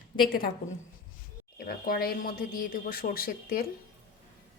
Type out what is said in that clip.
দেখতে থাকুন। এবার কড়াইয়ের মধ্যে দিয়ে দেবো সর্ষের তেল।